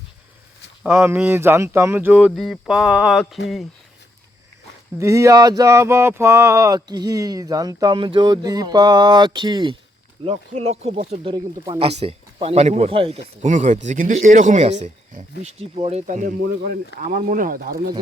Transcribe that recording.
আমি জানতাম যদি পাখি দিয়া যাবা ফাঁকি, জানতাম যদি পাখি। লক্ষ লক্ষ বছর ধরে কিন্তু পানি আছে, পানি পড়ে। ভূমিক্ষয় হইতেছে, ভূমি ক্ষয় হইতেছে, কিন্তু এরকমই আছে। বৃষ্টি পড়ে, তাহলে মনে করেন, আমার মনে হয় ধারণা যে।